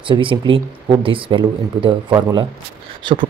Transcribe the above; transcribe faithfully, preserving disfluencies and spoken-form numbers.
So we simply put this value into the formula. So put.